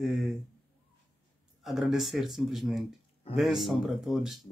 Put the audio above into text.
Agradecer simplesmente. Bênção para todos.